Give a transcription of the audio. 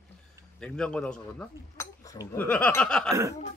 냉장고 나와서 그랬나? 그런가?